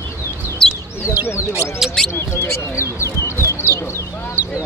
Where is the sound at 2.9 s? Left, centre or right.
Left.